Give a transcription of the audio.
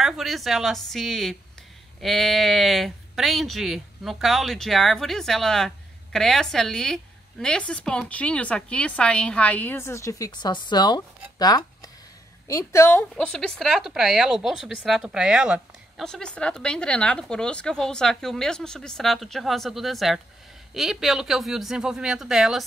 Árvores, ela se prende no caule de árvores, ela cresce ali. Nesses pontinhos aqui saem raízes de fixação, tá? Então, o substrato para ela, o bom substrato para ela, é um substrato bem drenado, poroso, que eu vou usar aqui o mesmo substrato de rosa do deserto. E pelo que eu vi o desenvolvimento delas,